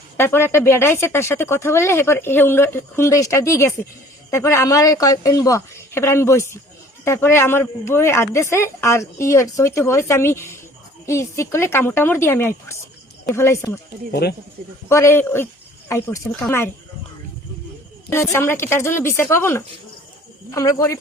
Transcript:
তারপরে একটা বেড়া এসে তার সাথে কথা বললে, এরপর হে হুন্ডা স্টার দিয়ে গেছে। তারপরে আমার কয়েক এরপর আমি বইছি। তারপরে আমার বই হাত দিছে আর ই সইতে হয়েছে, আমি ই সিক করলে কামড় টামড় দিয়ে আমি আই পড়ছি, এ ফেলাইছে আমার। পরে? পরে ওই আই পড়ছি আমি কামারে। আমরা কি তার জন্য বিচার পাবো না? আমরা গরিব।